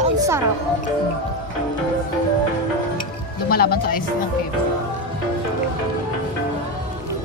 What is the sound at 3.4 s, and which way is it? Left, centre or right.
Music, left.